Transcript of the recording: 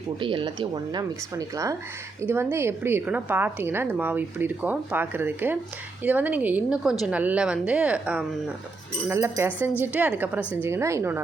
போட்டு எல்லாத்தையும் ஒன்றா மிக்ஸ் பண்ணிக்கலாம். இது வந்து எப்படி இருக்குன்னா பார்த்தீங்கன்னா இந்த மாவு இப்படி இருக்கும் பார்க்குறதுக்கு. இதை வந்து நீங்கள் இன்னும் கொஞ்சம் நல்லா வந்து நல்லா பிசைஞ்சிட்டு அதுக்கப்புறம் செஞ்சிங்கன்னா இன்னும்.